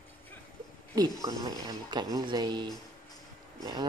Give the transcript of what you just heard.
Địt con mẹ mày cảnh gì. Mẹ.